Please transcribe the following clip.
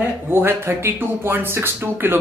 वो है 32.62 किलोमीटर।